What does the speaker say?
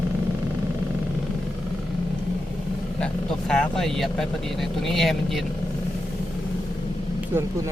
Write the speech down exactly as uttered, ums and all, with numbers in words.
นะตัวขาก็เหยียบไปพอดีเลยตรงนี้แอร์มันเย็น ส่วนผู้